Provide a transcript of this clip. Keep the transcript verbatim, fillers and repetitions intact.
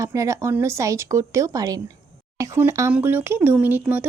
আপনারা অন্য সাইজ করতেও পারেন। এখন আমগুলোকে দু মিনিট মতো।